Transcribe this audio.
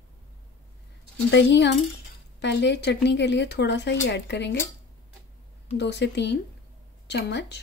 दही हम पहले चटनी के लिए थोड़ा सा ही ऐड करेंगे, 2 से 3 चम्मच।